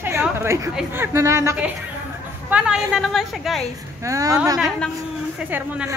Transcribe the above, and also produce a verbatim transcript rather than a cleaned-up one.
Aray ko. Nananak. Okay. Paano ayan na naman siya, guys? Ah, Oo, na, nang sesermon na.